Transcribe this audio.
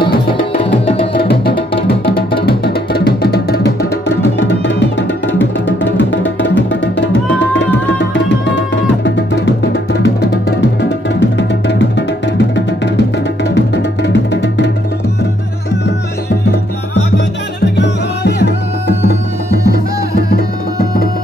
(no speech)